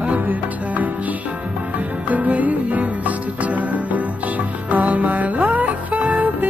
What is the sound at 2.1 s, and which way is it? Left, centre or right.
Music, right.